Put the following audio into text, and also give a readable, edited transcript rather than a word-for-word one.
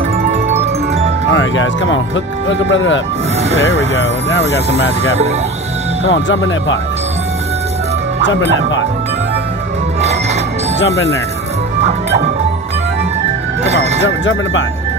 All right, guys, come on. Hook a brother up. There we go. Now we got some magic happening. Come on, jump in that pot. Jump in that pot. Jump in there. Come on, jump in the pot.